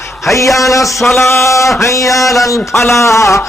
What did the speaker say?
হাইয়া আলাস সালাহ, হাইয়া আলাল ফালাহ।